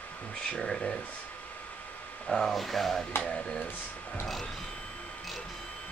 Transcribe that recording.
I'm sure it is. Oh god, yeah, it is.